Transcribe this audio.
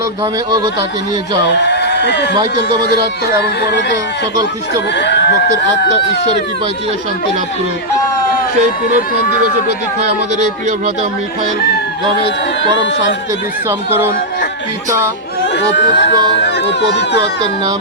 ধামে ওগো তাকে নিয়ে যাও। মাইকেল গমেজের আত্মা এবং পরত সকল খ্রিস্ট ভক্তের আত্মা ঈশ্বরের কৃপায় চিরশান্তি লাভ করুক। সেই পুনরুত্থান দিবসের প্রতীক্ষায় আমাদের এই প্রিয় ভ্রাতা মিখায়েল গমেজ পরম শান্তিতে বিশ্রাম করুন। পিতা ও পুত্র ও পবিত্র আত্মার নাম।